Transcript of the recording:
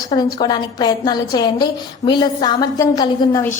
పరిష్కరించుకోవడానికి ప్రయత్నాలు చేయండి. మీలో సామర్థ్యం కలిగి ఉన్న విషయం.